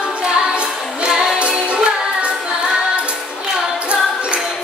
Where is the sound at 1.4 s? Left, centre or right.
Right.